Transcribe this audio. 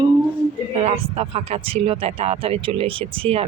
রাস্তা ফাঁকা ছিল, তাই তাড়াতাড়ি চলে এসেছি। আর